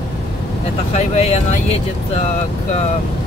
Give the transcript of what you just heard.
Это highway, она едет к